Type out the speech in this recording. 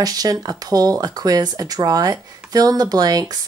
Question, a poll, a quiz, a draw it, fill in the blanks.